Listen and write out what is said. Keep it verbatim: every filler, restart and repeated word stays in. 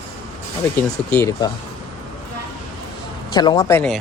เอาไปกินสุกี้ดีกว่า แค่ลงมาไปเนี่ย